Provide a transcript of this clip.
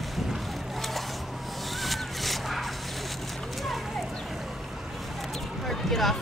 Hard to get off.